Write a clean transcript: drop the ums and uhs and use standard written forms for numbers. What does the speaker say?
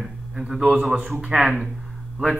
And to those of us who can, let's